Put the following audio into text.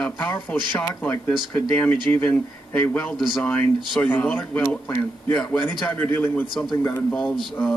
A powerful shock like this could damage even a well-designed, So you want to well plan. Yeah, well, anytime you're dealing with something that involves